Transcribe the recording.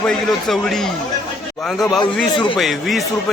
रुपये किलो चवळी. वांग भाव 20 रुपये, 20 रुपये.